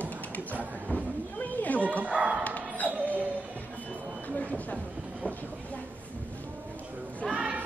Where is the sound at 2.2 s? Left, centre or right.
Centre.